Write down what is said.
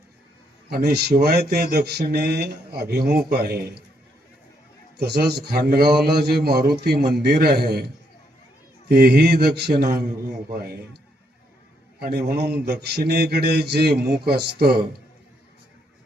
आणि शिवाय ते दक्षिणे अभिमुख आहे. तसंच खांडगावला जे मारुती मंदिर आहे तेही दक्षिणाभिमुख आहे. आणि म्हणून दक्षिणेकडे जे मुख असतं.